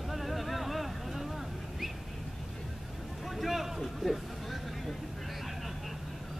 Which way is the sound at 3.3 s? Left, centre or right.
Centre.